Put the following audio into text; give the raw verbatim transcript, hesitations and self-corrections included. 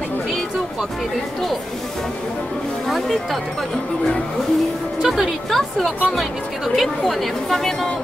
冷蔵庫開けると何リッターって書いてあるの。ちょっとリッター数わかんないんですけど、結構ね深めの。